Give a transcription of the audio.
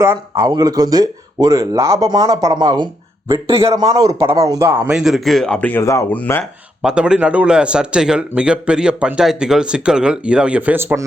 அவங்களுக்கு வந்து ஒரு லாபமான படமாகவும் வெற்றிகரமான ஒரு படமாகவும் தான் அமைந்திருக்கு அப்படிங்கிறது தான் உண்மை. மற்றபடி நடுவில் சர்ச்சைகள், மிகப்பெரிய பஞ்சாயத்துகள், சிக்கல்கள் இதை அவங்க ஃபேஸ் பண்ண.